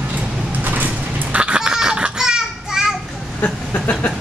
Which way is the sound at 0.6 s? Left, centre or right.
Right.